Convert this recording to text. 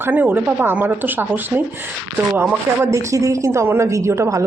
ওখানে ওরে বাবা, আমারও তো সাহস নেই। তো আমাকে আবার দেখিয়ে দেখিয়ে কিন্তু আমার না ভিডিওটা ভালো।